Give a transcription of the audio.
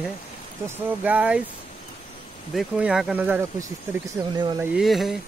है। तो so guys देखो यहाँ का नज़ारा कुछ इस तरीके से होने वाला ये है।